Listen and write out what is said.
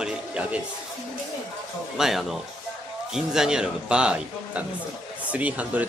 りやべえです。前銀座にあるバー行ったんですよ。300。